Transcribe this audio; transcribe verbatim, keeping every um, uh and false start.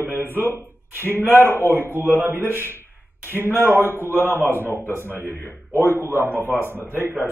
Mevzu kimler oy kullanabilir, kimler oy kullanamaz noktasına geliyor. Oy kullanma faslını tekrar